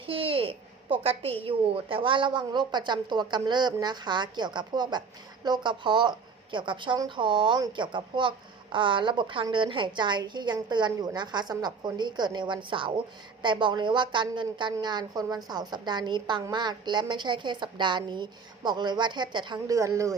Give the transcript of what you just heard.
ที่ปกติอยู่ แต่ว่าระวังโรคประจำตัวกำเริบนะคะ เกี่ยวกับพวกแบบโรคกระเพาะ เกี่ยวกับช่องท้อง เกี่ยวกับพวก ระบบทางเดินหายใจที่ยังเตือนอยู่นะคะสำหรับคนที่เกิดในวันเสาร์แต่บอกเลยว่าการเงินการงานคนวันเสาร์สัปดาห์นี้ปังมาก และไม่ใช่แค่สัปดาห์นี้ บอกเลยว่าแทบจะทั้งเดือนเลย